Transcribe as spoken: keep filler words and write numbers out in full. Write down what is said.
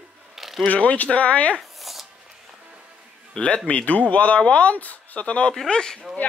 Doe eens een rondje draaien. Let me do what I want. Staat dat nou op je rug? Ja.